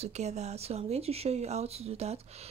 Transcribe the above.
Together. So I'm going to show you how to do that.